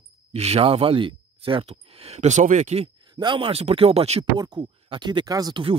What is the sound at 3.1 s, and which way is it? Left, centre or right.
Speech, right.